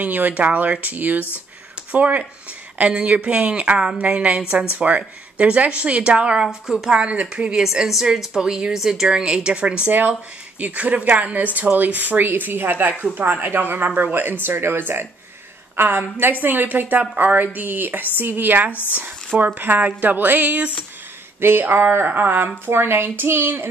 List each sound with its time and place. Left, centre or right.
0.0 s speech: right; by 7.0 s centre
7.0 s speech: right
7.5 s a woman's voice: centre; by 17.5 s right
17.6 s speech: right
18.7 s speech: left
18.9 s speech: right
21.4 s speech: right